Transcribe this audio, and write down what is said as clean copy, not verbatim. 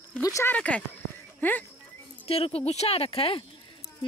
गुस्सा रखा है, हैं? तेरे को गुस्सा रखा है।